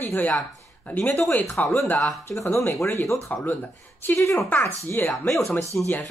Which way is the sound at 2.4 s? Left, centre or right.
Left.